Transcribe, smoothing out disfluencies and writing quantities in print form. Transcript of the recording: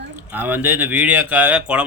நான் வந்து இந்த வீடியோக்காக குழம்பு.